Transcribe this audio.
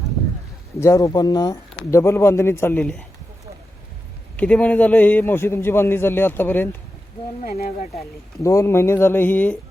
ज्या रोपांना डबल बांधणी चाललेली आहे. किती महिने झाले ही मावशी तुमची बांधणी चालली आहे आत्तापर्यंत? 2 महिन्या गाठ आली. 2 महिने झाले ही.